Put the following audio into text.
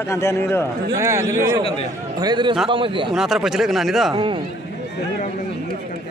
ᱠᱟᱱ ᱛᱟᱭᱟ ᱱᱩᱭ ᱫᱚ᱾ ᱦᱮᱸ, ᱦᱟᱹᱨᱭᱟᱹᱲ ᱫᱟᱨᱮ ᱵᱟᱝ ᱢᱚᱡᱽ ᱜᱮᱭᱟ᱾ ᱚᱱᱟ ᱛᱚᱨᱟ ᱯᱟᱹᱪᱷᱞᱟᱹᱜ ᱠᱟᱱᱟ ᱩᱱᱤ ᱫᱚ᱾